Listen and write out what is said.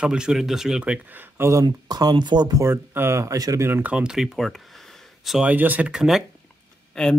Troubleshooted this real quick. I was on COM4 port. I should have been on COM3 port. So I just hit connect, and